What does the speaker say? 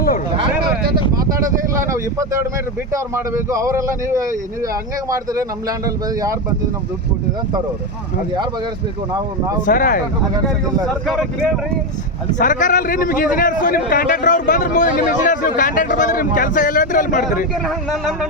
Land ಅವ್ರ ಜೊತೆ ಮಾತಾಡೋದೇ ಇಲ್ಲ. ನಾವು 22 ಮೀಟರ್ ಬಿಟ್ಟು ಅವ್ರು ಮಾಡಬೇಕು. ಅವರೆಲ್ಲ ನೀವು ನೀವು ಹಂಗೆ ಮಾಡ್ತೀರಿ, ನಮ್ಮ ಲ್ಯಾಂಡಲ್ಲಿ ಯಾರು ಬಂದಿದ್ದು ನಮ್ಗೆ ದುಡ್ಡು ಕೊಟ್ಟಿದೆ ಅಂತಾರೆ ಅವರು. ಅದು ಯಾರು ಬಗೆಹರಿಸ್ಬೇಕು? ನಾವು ಸರ. ಬಗೆಹರಿಸೋದಿಲ್ಲ ಅದು. ಸರ್ಕಾರ ಅಲ್ರಿ, ನಿಮ್ಗೆ ಇಂಜಿನಿಯರ್ಸ್, ನಿಮ್ ಕಾಂಟ್ರಾಕ್ಟರ್ ಅವ್ರು ಬಂದ್ರೆ, ನಿಮ್ ಇಂಜಿನಿಯರ್ಸ್, ನಿಮ್ ಕಾಂಟ್ರಾಕ್ಟರ್ ಬಂದ್ರೆ ನಿಮ್ ಕೆಲಸ ಎಲ್ಲ ಹೇಳ್ತೀರಿ, ಅಲ್ಲಿ ಮಾಡ್ತೀರಿ.